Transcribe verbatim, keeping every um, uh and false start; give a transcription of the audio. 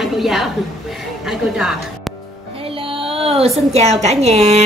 Cô giáo, hai cô trò. Hello, xin chào cả nhà.